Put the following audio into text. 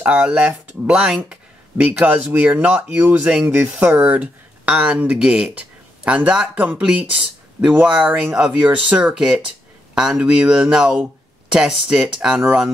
Are left blank because we are not using the third AND gate. And that completes the wiring of your circuit, and we will now test it and run.